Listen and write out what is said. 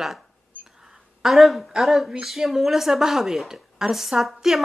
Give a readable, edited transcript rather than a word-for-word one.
අර විශ්වයේ මූල ස්වභාවයට, අර සත්‍ය.